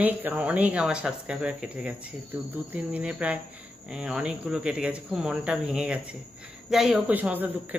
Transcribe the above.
অনেক অনেক আমার সাবস্ক্রাইবার কেটে গেছে, তো 2-3 দিনে প্রায় অনেকগুলো কেটে গেছে, খুব মনটা ভেঙে গেছে। যাই হোক, ওই সমস্ত দুঃখের।